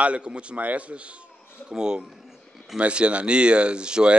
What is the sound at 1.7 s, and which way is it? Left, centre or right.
Speech, centre.